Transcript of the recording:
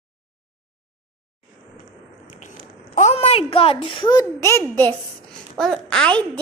Oh my god, who did this? Well, I